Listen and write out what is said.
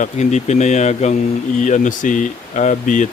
Hindi pinayagang i-ano si Abby at